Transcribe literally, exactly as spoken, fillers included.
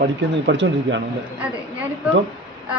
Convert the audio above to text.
പഠിക്കുന്ന പഠിച്ചുകൊണ്ടിരിക്കുകയാണ് അല്ലേ? അതെ, ഞാനിപ്പം.